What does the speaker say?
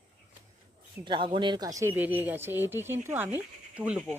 ড্রাগনের কাছে বেরিয়ে গেছে, এটি কিন্তু আমি তুলবো।